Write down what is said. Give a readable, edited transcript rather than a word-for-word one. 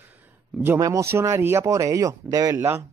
Yo me emocionaría por ellos, de verdad.